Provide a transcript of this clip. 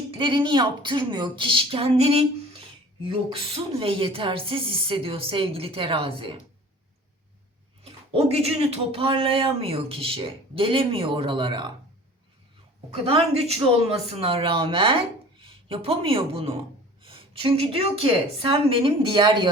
Yaptırmıyor. Kişi kendini yoksun ve yetersiz hissediyor sevgili terazi. O gücünü toparlayamıyor kişi. Gelemiyor oralara. O kadar güçlü olmasına rağmen yapamıyor bunu. Çünkü diyor ki sen benim diğer